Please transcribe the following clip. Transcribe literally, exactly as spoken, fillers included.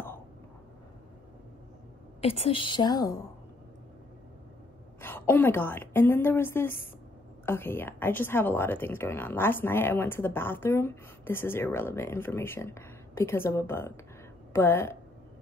It's a shell. Oh my god. And then there was this, okay, yeah, I just have a lot of things going on. Last night I went to the bathroom. This is irrelevant information because of a bug, but